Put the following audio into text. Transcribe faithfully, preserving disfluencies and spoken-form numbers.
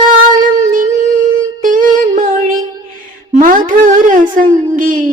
നിൻ തേൻമൊഴി മധുര സംഗീ.